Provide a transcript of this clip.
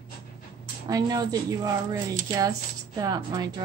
I know that you already guessed that my